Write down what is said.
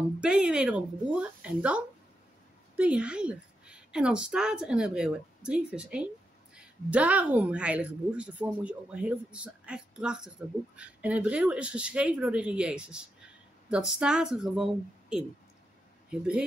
Ben je wederom geboren en dan ben je heilig. En dan staat er in Hebreeën 3 vers 1. Daarom, heilige broeders, daarvoor moet je ook maar heel veel, het is echt prachtig dat boek. En Hebreeën is geschreven door de Heer Jezus. Dat staat er gewoon in. Hebreeën.